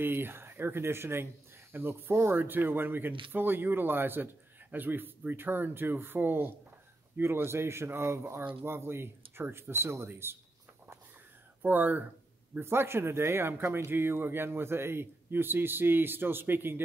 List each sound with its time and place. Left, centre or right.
0.0 s speech: right
11.6 s speech: right